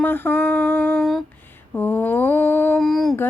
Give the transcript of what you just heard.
నమః. ఓం.